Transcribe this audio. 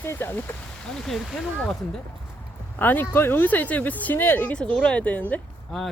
되지 않을까? 아니, 그냥 이렇게 해놓은 것 같은데? 아니, 여기서 이제 여기서 지내 여기서 놀아야 되는데? 아.